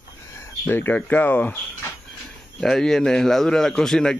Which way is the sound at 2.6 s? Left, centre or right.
Centre.